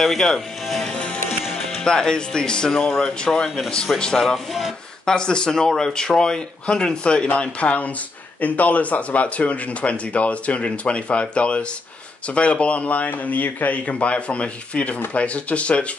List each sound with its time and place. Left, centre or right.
0.0 s speech: centre
0.9 s music: left
1.9 s speech: centre
5.0 s speech: left
7.3 s speech: left